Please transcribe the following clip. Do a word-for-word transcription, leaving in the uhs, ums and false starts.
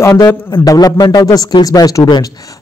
On the development of the skills by students.